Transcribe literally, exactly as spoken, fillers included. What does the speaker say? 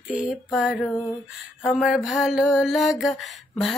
পারো আমার ভালো লাগা।